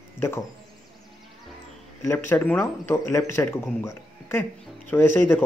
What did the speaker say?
देखो left side मुड़ा तो लेफ्ट साइड को घूमूंगा। ओके, सो ऐसे ही देखो।